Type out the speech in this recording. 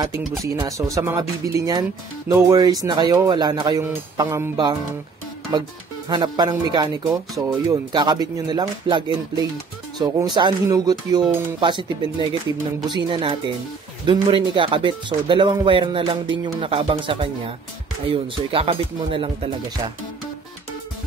Ating busina. So sa mga bibili niyan, no worries na kayo, wala na kayong pangambang maghanap pa ng mekaniko. So yun, kakabit nyo na lang, plug and play. So kung saan hinugot yung positive and negative ng busina natin, dun mo rin ikakabit. So dalawang wire na lang din yung nakaabang sa kanya. Ayun, so ikakabit mo na lang talaga siya.